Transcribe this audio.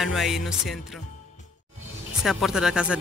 Aí no centro. Essa é a porta da casa.